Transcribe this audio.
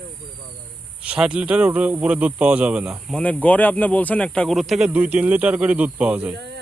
60 লিটারের উপরে দুধ পাওয়া যাবে না। মানে গড়ে আপনি বলছেন একটা গরুর থেকে 2-3 লিটার করে দুধ পাওয়া যায়।